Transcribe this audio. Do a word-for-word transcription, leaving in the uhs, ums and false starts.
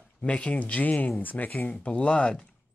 Making genes, making blood.